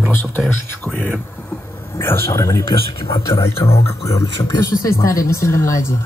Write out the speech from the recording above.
Miroslav Tešić, koji je jedan savremeni pjesnik, imate Rajka Noga koji je odličan pjesnik. To su sve stari, mislim da mlađi.